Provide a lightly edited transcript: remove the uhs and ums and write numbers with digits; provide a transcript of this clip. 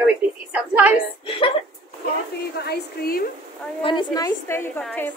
Very busy sometimes. Coffee, you got ice cream. Oh, yeah, When it's nice day, you got nice.